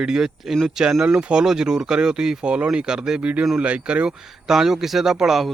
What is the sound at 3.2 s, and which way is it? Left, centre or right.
Speech, right.